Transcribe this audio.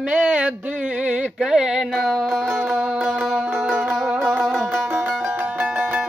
Me dy krena.